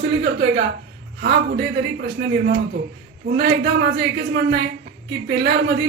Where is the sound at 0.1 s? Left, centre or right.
Right.